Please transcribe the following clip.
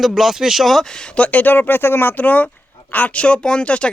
Blouse piece সহ। তো এটারও প্রাইস থাকবে মাত্র 850 টাকা।